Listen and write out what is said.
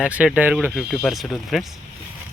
Back side tyre కూడా 50% ఉంది friends.